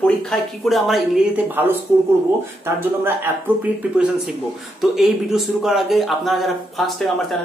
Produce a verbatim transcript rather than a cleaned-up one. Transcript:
পরীক্ষায় কি করে আমরা ইংরেজিতে ভালো স্কোর করব, তার জন্য আমরা অ্যাপ্রোপ্রিয়েট প্রিপোজিশন শিখবো। তো এই ভিডিও শুরু করার আগে আপনারা যারা ফার্স্ট টাইম আমার চ্যানেল।